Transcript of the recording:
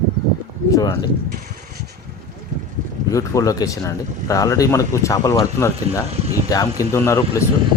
చూడండి, beautiful location అండి. ఇక్కడ ఆల్రెడీ మనకు చేపలు పడుతున్నారు కింద, ఈ డ్యామ్ కింద ఉన్నారు. ప్లస్.